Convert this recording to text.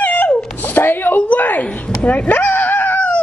Stay away! You're like, no!